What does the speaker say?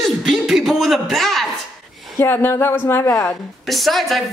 Just beat people with a bat! Yeah, no, that was my bad. Besides, I